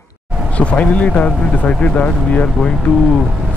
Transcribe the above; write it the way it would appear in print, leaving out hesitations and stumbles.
So finally it has been decided that we are going to